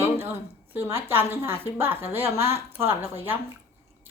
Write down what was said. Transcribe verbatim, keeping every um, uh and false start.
เออซื้อมาจานหนึ่งห้าสิบบาทก็เลยเอามาทอดแล้วก็ยำ